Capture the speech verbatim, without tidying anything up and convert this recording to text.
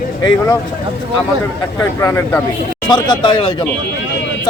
এই হলো আমাদের একটাই প্রাণের দাবি। সরকার দাঁড়িয়ে গেল।